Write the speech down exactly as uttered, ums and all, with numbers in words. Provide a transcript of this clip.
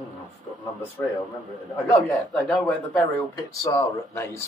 I've got number three, I remember it. Oh yeah, they know where the burial pits are at Maze.